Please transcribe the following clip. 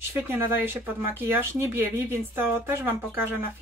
Świetnie nadaje się pod makijaż, nie bieli, więc to też Wam pokażę na